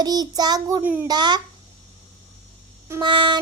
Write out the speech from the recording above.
चोरीचा गुंडा.